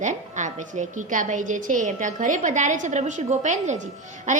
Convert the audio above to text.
આપે છે. કીકાબાઈ જે છે એમના ઘરે પધારે છે પ્રભુ શ્રી ગોપેન્દ્રજી અને.